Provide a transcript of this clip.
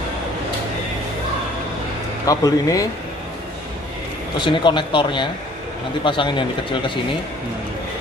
Kabel ini, terus ini konektornya. Nanti pasangin yang kecil ke sini.